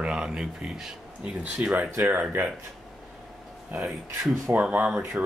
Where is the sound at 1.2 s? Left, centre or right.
Right.